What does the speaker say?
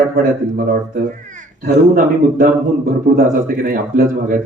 मराठवाड्यातील मला वाटतं ठरवून आम्ही मुद्दामहून भरपूरदा असं असतं की नाही, आपल्याच भागात.